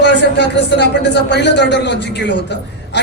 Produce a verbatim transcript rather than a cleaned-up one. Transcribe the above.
बाळासाहेब ठाकरे असताना आपण त्याचा पहिलं गर्डर लॉन्चिंग केलं होतं.